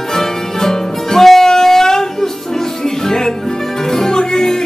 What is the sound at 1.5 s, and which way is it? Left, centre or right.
Guitar, centre.